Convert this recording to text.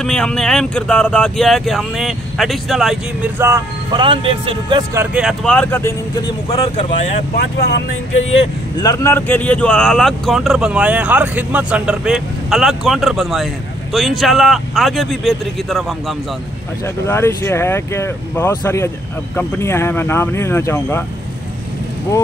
में हमने अहम किरदार अदा किया है कि हमने additional IG Mirza Farhan bag से रिक्वेस्ट करके एतवार का दिन इनके लिए मुकर्रर करवाया है। पांचवा, हमने इनके लिए लर्नर के लिए जो अलग काउंटर बनवाए हैं, हर खिदमत सेंटर पे अलग काउंटर बनवाए हैं। तो इंशाल्लाह आगे भी बेहतरी की तरफ हम गामज़न हैं। अच्छा, गुजारिश ये है कि बहुत सारी कंपनियां हैं, मैं नाम नहीं लेना चाहूँगा, वो।